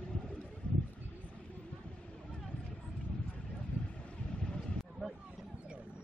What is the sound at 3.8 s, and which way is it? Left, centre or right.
Vehicle, centre.